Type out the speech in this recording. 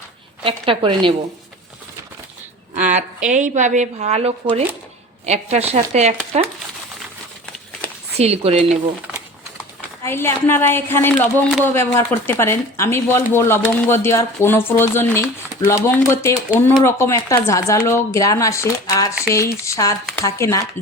একটা করে নেব। আর এইভাবে ভালো করে একটার সাথে একটা সিল করে নেব। চাইলে আপনারা এখানে লবঙ্গ ব্যবহার করতে পারেন। আমি বলবো লবঙ্গ দেওয়ার কোনো প্রয়োজন নেই। লবঙ্গতে অন্যরকম একটা ঝাঁঝালো ঘ্রাণ আসে আর সেই স্বাদ থাকে না।